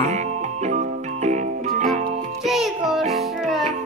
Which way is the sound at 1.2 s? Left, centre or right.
Right.